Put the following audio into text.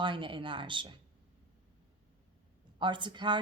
Aynı enerji. Artık her